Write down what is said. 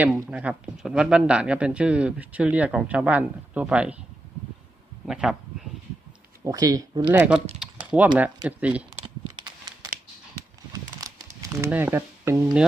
มนะครับ ส่วนวัดบ้านด่านก็เป็นชื่อเรียกของชาวบ้านทั่วไป นะครับ โอเค รุ่นแรกก็ท่วมนะ FC รุ่นแรกก็เป็นเนื้อ